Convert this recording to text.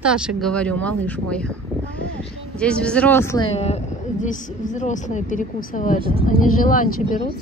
Ташек говорю, малыш мой. Здесь взрослые перекусывают. Они же ланчи берут.